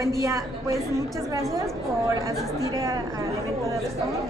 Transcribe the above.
Buen día, pues muchas gracias por asistir al evento de ASOFOM.